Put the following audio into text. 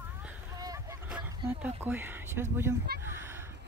Вот такой. Сейчас будем.